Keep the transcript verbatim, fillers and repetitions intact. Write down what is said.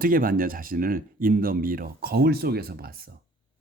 어떻게 봤냐, 자신을? In the mirror. 거울 속에서 봤어.